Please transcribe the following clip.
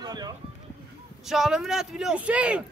Çalımın et bile. Hüseyin.